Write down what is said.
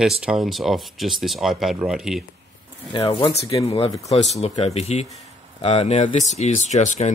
Test tones off just this iPad right here. Now, once again, we'll have a closer look over here. Now, this is just going